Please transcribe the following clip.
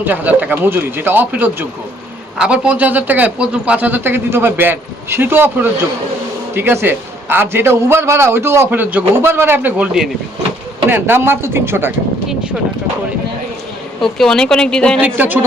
50,000 টাকা মজুরি, যেটা অফেরতযোগ্য। আবার 50,000 টাকায় 5,000 টাকা দিতে হবে ব্যাট, সেটাও অফেরতযোগ্য, ঠিক আছে। আর যেটা উবার ভাড়া ওইটাও অফেরতযোগ্য। উবার ভাড়া আপনি গোল্ড নিয়ে নেবেন। নেন, দাম মাত্র 300 টাকা। 300 টাকা করে। ওকে, অনেক অনেক ডিজাইন আছে। প্রত্যেকটা ছোট।